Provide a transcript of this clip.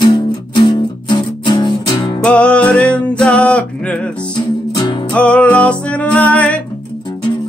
But in darkness or lost in light.